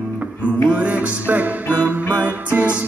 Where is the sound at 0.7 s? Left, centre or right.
Right.